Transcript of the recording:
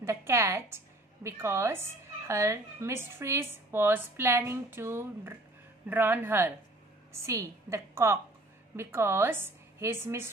The cat, because her mistress was planning to drown her. C. The cock, because his mistress